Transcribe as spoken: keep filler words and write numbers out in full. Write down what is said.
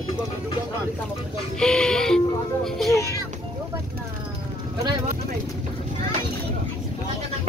Lubat na.